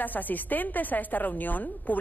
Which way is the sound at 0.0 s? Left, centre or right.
Left.